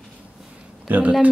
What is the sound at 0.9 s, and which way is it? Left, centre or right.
Speech, right.